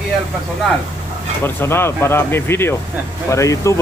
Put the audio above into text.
Y el personal. Personal para mi video, para YouTube.